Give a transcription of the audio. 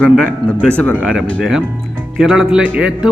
നിർദ്ദേശപ്രകാരം ഇദ്ദേഹം കേരളത്തിലെ ഏറ്റവും